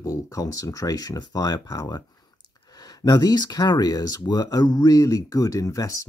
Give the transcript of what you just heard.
Concentration of firepower. Now, these carriers were a really good investment.